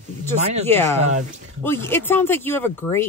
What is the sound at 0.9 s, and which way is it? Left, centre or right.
Speech, centre.